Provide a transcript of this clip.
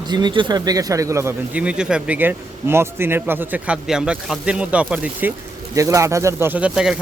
Jimmy Choo ফ্যাব্রিকের শাড়িগুলো পাবেন, জিমিচু ফ্যাব্রিকের মসলিনের প্লাস হচ্ছে খাদ্য। আমরা খাদ্যের মধ্যে অফার দিচ্ছি, যেগুলো 8,000 10,000 টাকার।